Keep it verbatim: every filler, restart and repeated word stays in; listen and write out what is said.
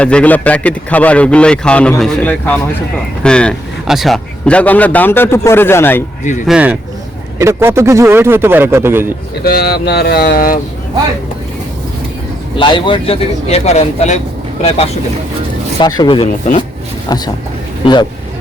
যেগুলো প্রাকৃতিক খাবার ওগুলোই খাওয়ানো হয়েছে। ওইগুলাই খাওয়ানো হয়েছে তো। হ্যাঁ, আচ্ছা যাক, আমরা দামটা একটু পরে জানাই। জি, জি। হ্যাঁ, এটা কত কেজি ওয়েট হতে পারে? কত কেজি? এটা আপনার লাইভ ওয়েট যদি ইয়ে করেন তাহলে প্রায় পাঁচশো কেজি। পাঁচশো কেজির মতো না? আচ্ছা যাক।